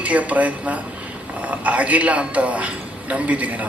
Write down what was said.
ರೀತಿಯ ಪ್ರಯತ್ನ ಆಗಿಲ್ಲ ಅಂತ ನಂಬಿದ್ದೀನಿ ನಾನು.